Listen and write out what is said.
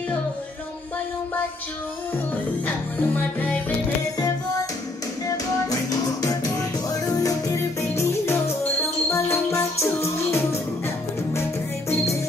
লম্বা লম্বা চুল এমন মাথায় বেঁধে দেব দেব। বড় লোকের বেটি লম্বা লম্বা চুল এমন মাথায় বেঁধে।